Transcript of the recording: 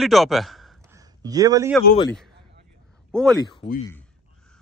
Top है ये वाली या वो वाली? वो वाली हुई।